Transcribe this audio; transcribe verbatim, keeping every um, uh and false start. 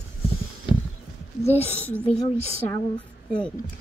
This very sour thing.